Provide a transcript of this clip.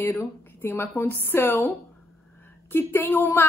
Que tem uma condição, que tem uma